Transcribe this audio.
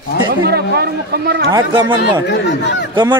हाँ, कमर में, कमर।